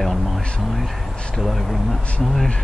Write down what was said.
On my side, it's still over on that side.